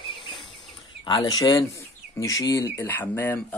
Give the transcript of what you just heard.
علشان نشيل الحمام.